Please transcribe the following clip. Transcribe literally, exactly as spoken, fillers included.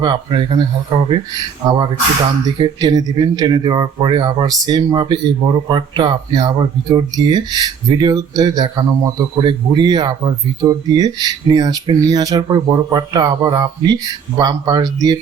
আপনার এখানে হালকাভাবে আবার একটু ডান দিকে টেনে দিবেন। টেনে দেওয়ার পরে আবার সেমভাবে এই বড় পার্টটা আপনি আবার ভিতর দিয়ে ভিডিওতে দেখানো মতো করে ঘুরিয়ে আবার ভিতর দিয়ে নিয়ে আসবেন। নিয়ে আসার পরে বড় পার্টটা আবার আপনি বাম পাশ দিয়ে।